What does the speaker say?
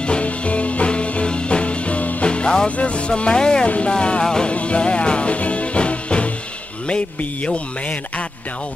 'Cause it's a man down there. Maybe your man, I don't.